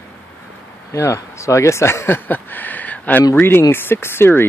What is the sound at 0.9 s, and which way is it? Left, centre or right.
Speech, left.